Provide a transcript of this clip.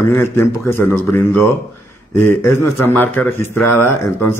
También el tiempo que se nos brindó. Es nuestra marca registrada, entonces.